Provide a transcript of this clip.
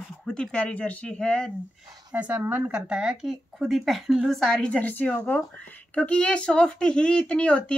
बहुत ही प्यारी जर्सी है, ऐसा मन करता है कि खुद ही पहन लूँ सारी जर्सियों को, क्योंकि ये सॉफ्ट ही इतनी होती।